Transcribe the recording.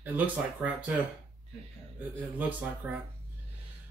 It looks like crap too. It looks like crap.